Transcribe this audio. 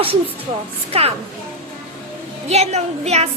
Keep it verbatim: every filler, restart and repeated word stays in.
Oszustwo, scam. Jedną gwiazdkę.